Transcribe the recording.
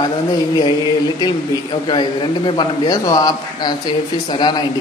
அது வந்து இங்கே லிட்டில் பி, ஓகேவா? இது ரெண்டுமே பண்ண முடியாது. So F is சரியான.